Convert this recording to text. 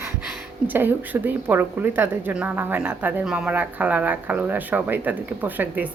যাই হোক, শুধু এই পরবগুলোই তাদের জন্য আনা হয় না, তাদের মামারা, খালারা, খালুরা সবাই তাদেরকে পোশাক দিয়েছে।